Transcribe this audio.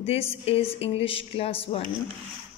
This is English class 1.